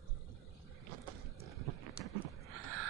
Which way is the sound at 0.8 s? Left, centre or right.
Right.